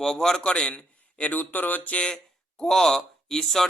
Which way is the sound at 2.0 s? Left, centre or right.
Centre.